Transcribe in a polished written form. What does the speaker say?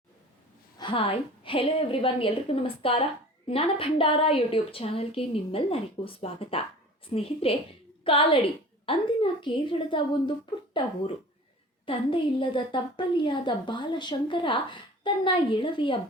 Hi, hello everyone, ಎಲ್ರಿಗೂ ನಮಸ್ಕಾರ. ಜ್ಞಾನ ಭಂಡಾರ ಯೂಟ್ಯೂಬ್ ಚಾನಲ್ಗೆ ನಿಮ್ಮೆಲ್ಲರಿಗೂ ಸ್ವಾಗತ. ಸ್ನೇಹಿತರೆ, ಕಾಲಡಿ ಅಂದಿನ ಕೇರಳದ ಒಂದು ಪುಟ್ಟ ಊರು. ತಂದೆ ಇಲ್ಲದ ತಬ್ಬಲಿಯಾದ ಬಾಲಶಂಕರ ತನ್ನ ಎಳವೆಯ.